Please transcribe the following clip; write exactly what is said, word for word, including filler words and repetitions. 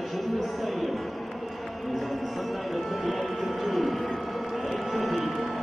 In this stadium is on Sunday the twenty-eighth of June at eight thirty.